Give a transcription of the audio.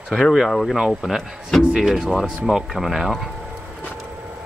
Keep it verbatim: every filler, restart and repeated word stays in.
So here we are, we're gonna open it. As you can see, there's a lot of smoke coming out.